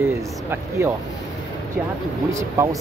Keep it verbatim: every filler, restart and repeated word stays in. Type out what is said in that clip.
Aqui, ó, Teatro Municipal.